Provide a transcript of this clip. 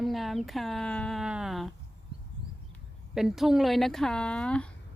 งามๆค่ะ เป็นทุ่งเลยนะคะ